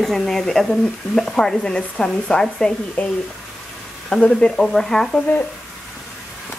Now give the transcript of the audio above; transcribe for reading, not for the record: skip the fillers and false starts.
Is in there. The other part is in his tummy. So I'd say he ate a little bit over half of it.